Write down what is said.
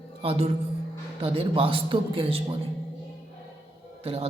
তাদের বাস্তব গ্যাস বলে। তাহলে।